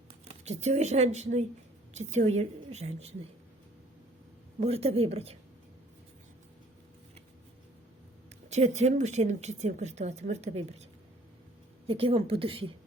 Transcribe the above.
Чи цією жінкою, чи цією жінкою. Можете вибрати. Чи цим мужчином, чи цим користуватися, можете вибрати. Який вам по душі.